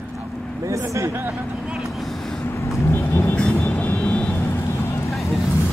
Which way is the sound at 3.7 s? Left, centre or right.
Left.